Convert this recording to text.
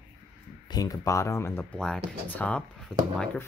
Pink bottom and the black top for the microphone.